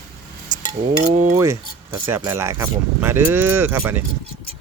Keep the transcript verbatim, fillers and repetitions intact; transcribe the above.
โอ้ยแต่แซ่บหลายๆครับผมมาเด้อครับอันนี้